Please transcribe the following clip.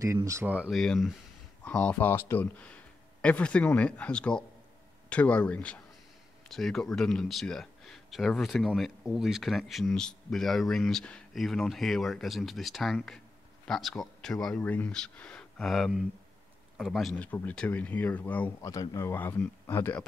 In slightly and half-assed done. Everything on it has got two O-rings, so you've got redundancy there. So everything on it, all these connections with O-rings, even on here where it goes into this tank, that's got two O-rings. I'd imagine there's probably two in here as well. I don't know, I haven't had it.